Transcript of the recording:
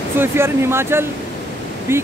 So if you are in Himachal, be